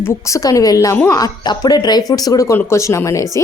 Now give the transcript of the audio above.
Books కని వెళ్ళాము. అప్పుడే డ్రై ఫ్రూట్స్ కూడా కొనుక్కొచ్చినాం అనేసి.